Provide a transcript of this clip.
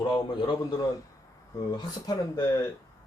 돌아오면 여러분들은 그 학습하는데.